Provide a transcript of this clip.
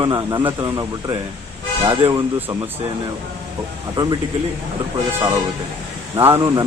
ನನ್ನ ಹತ್ರ ನಾವು ಬಿಟ್ಟರೆ ಯಾವುದೇ ಒಂದು ಸಮಸ್ಯೆಯನ್ನು ಆಟೋಮೆಟಿಕಲಿ ಅದ್ರ ಒಳಗೆ ಸಾಲ್ವ್ ಆಗುತ್ತೆ. ನಾನು ನನ್ನ.